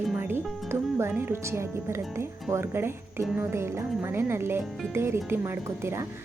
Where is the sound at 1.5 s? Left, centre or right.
Right.